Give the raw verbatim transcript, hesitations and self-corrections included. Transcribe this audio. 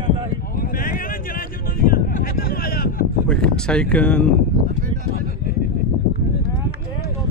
Wicket taken.